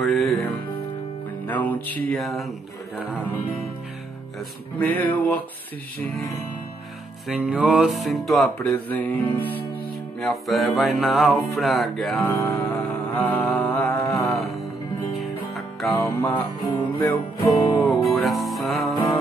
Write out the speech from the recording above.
Por não te adorar. És meu oxigênio, Senhor, sem tua presença, minha fé vai naufragar. Acalma o meu coração.